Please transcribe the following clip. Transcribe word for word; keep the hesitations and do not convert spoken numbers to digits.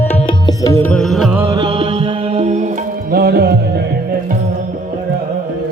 Shriman Narayan Narayan.